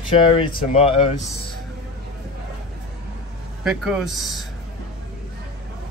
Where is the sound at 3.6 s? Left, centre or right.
Centre.